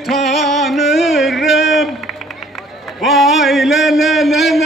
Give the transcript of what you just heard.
Tanırım. Vay le le le.